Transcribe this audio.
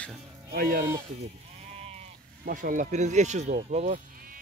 Ay yarımlıq quzudur. Maşallah, birinci ekiz doğub baba.